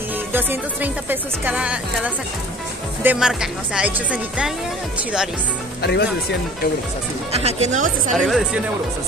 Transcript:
230 pesos cada saco de marca, o sea, hechos en Italia, chidoris. Arriba de 100 euros, así. Ajá, que nuevos te salen. Arriba de 100 euros, así.